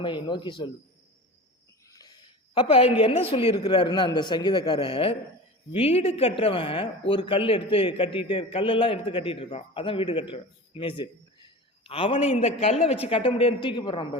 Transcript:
நம்மை நோக்கி சொல்லு. அப்ப இங்க என்ன சொல்லியிருக்கிறாருன்னா, அந்த சங்கீதக்காரர், வீடு கட்டுறவன் ஒரு கல் எடுத்து கட்டிட்டு, கல்லெல்லாம் எடுத்து கட்டிட்டு இருக்கான். அதான் வீடு கட்டுறவன் மேஸ்திரி. அவனை இந்த கல்லை வச்சு கட்ட முடியாதுன்னு தூக்கி போடுறான்.